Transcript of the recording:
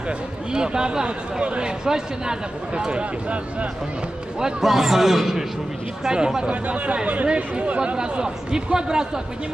И давай, жестче надо. Вот так. И входи потом бросай. Взрыв и вход бросок. И вход бросок. Поднимай.